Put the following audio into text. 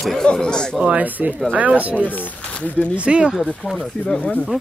Take photos. Oh, I see. I always see. See ya. See that one?